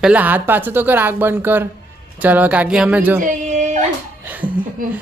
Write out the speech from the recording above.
પેલા હાથ પાછો તો કર, આંખ બંધ કર. ચલો કાકી, અમે જો. જોઈએ.